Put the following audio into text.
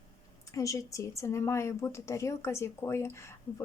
житті. Це не має бути тарілка, з якої